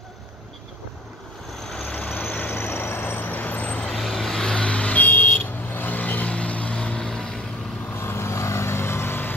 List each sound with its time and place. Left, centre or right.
1.8 s vehicle: left
2.7 s vehicle: left
3.9 s vehicle: centre
4.5 s vehicle: left
5.0 s vehicle: left
7.1 s vehicle: centre
7.9 s vehicle: left